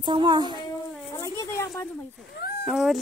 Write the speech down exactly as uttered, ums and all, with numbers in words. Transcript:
ཚང་མ།